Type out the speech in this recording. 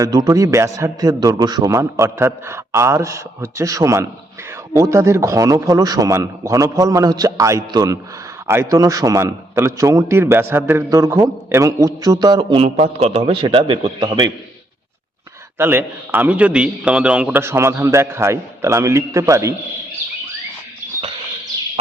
দুটোরই ব্যাসার্ধের দৈর্ঘ্য সমান, অর্থাৎ আর হচ্ছে সমান, ও তাদের ঘনফলও সমান। ঘনফল মানে হচ্ছে আয়তন, আয়তনও সমান। তাহলে চোঙটির ব্যাসার্ধের দৈর্ঘ্য এবং উচ্চতার অনুপাত কত হবে সেটা বের করতে হবে। তাহলে আমি যদি তোমাদের অঙ্কটা সমাধান দেখাই, তাহলে আমি লিখতে পারি।